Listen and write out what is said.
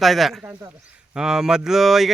ಇದೆ. ಕಾಣ್ತಾ ಇದೆ. ಮೊದಲು ಈಗ.